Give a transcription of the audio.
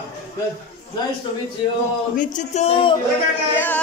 Good. Nice to meet you. Meet you too. Yeah.